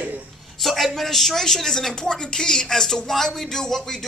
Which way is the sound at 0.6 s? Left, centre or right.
Centre.